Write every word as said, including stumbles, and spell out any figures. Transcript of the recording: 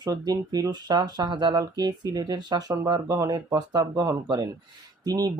শামসুদ্দীন ফিরোজ শাহ শাহজালালকে সিলেটের শাসনভার গ্রহণের প্রস্তাব গ্রহণ করেন। তিনি।